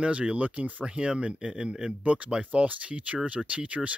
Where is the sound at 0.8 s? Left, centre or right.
Right.